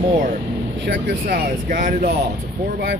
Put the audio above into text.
More. Check this out, it's got it all. It's a 4x4.